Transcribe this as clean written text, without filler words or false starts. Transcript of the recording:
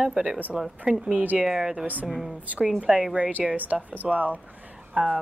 But it was a lot of print media. There was some screenplay, radio stuff as well.